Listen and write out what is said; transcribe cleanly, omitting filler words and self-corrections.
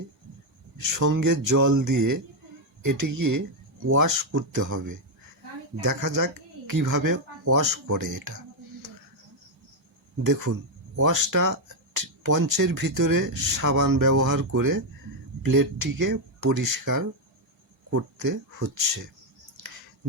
সঙ্গে জল দিয়ে এটিকে ওয়াশ করতে হবে। দেখা যাক কিভাবে ওয়াশ করে এটা। দেখুন, ওয়াশটা পঞ্চের ভিতরে সাবান ব্যবহার করে প্লেটটিকে পরিষ্কার করতে হচ্ছে।